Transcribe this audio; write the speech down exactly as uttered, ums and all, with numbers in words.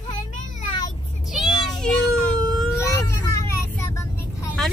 घर में लाइट्स जला रहा है, दिया जला रहा है सब अपने घर।